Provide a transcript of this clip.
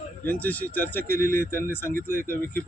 यांच्याशी चर्चा केलेली आहे. त्यांनी सांगितलं आहे का विखे.